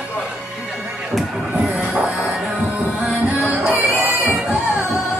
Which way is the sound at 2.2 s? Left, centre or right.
Centre.